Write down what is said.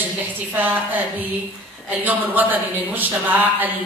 الاحتفاء باليوم الوطني للمجتمع.